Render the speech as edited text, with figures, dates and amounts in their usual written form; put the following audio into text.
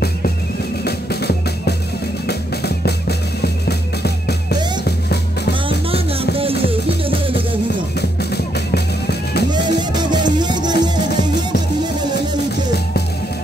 Mama na ngai, nini eza koleka kuna? Lelo bakoyoka yo, okoyoka biloko lelo weekend.